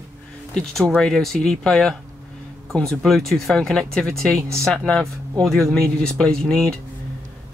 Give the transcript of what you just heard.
Digital radio CD player, comes with Bluetooth phone connectivity, sat-nav, all the other media displays you need.